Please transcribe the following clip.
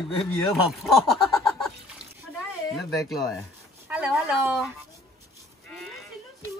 ဘဲဘီပါဖော လက်ဘဲကလော။ Hello, hello.